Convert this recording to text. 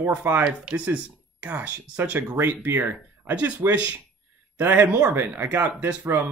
4-5. This is, gosh, such a great beer. I just wish that I had more of it. I got this from